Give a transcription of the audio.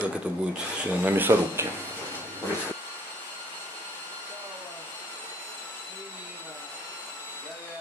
Как это будет все на мясорубке.